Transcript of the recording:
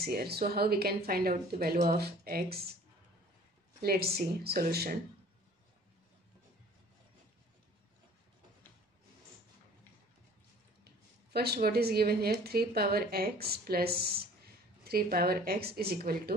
Here. So how we can find out the value of x? Let's see solution. First, what is given here? 3 power x plus 3 power x is equal to.